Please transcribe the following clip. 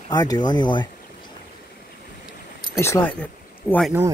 I do anyway. It's like the white noise.